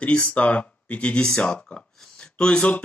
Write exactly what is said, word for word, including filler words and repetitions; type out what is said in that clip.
триста пятьдесят. То есть вот.